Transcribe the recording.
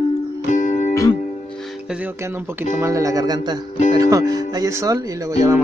Les digo que ando un poquito mal de la garganta, pero ahí es sol y luego ya vamos.